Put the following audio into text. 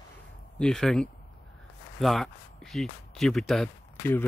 You think that you'll be dead. You'll be